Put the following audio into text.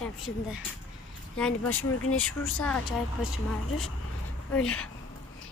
Şimdi. Yani başıma güneş vurursa acayip başım ağrır. Öyle.